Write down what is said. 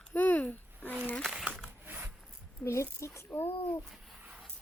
Aynen. Bileklik. Oo.